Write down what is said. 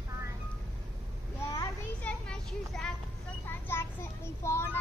Yeah, I says my shoes sometimes accidentally fall.